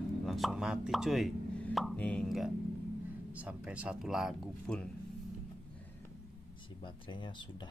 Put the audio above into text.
Langsung mati cuy. Ini enggak sampai satu lagu pun si baterainya sudah.